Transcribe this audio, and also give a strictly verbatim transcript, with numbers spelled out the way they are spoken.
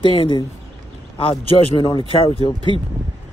Standing our judgment on the character of people.